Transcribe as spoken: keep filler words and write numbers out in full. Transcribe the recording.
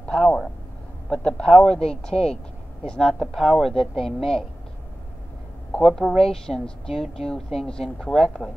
Power, but the power they take is not the power that they make. Corporations do do things incorrectly.